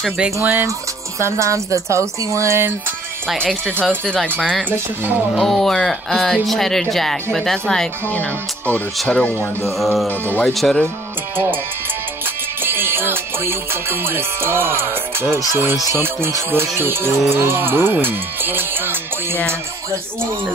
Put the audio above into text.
Big ones. Sometimes the toasty ones, like extra toasted, like burnt, or a cheddar jack. But that's like, you know. Oh, the cheddar one, the white cheddar. That says something special is brewing. Yeah.